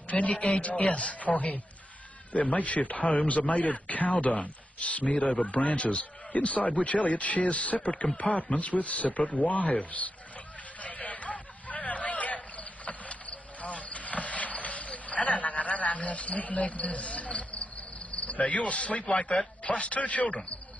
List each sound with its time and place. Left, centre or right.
0.3 s a man's voice: left
10.8 s a sound: left
19.6 s a man's voice: left